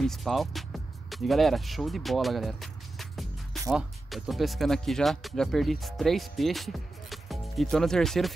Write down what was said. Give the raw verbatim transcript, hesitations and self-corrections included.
Principal. E galera, show de bola, galera. Ó, eu tô pescando aqui já, já perdi três peixes. E tô no terceiro.